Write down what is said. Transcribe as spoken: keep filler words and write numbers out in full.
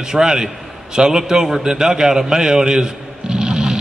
Righty. So I looked over at the dugout at Mayo, and he was.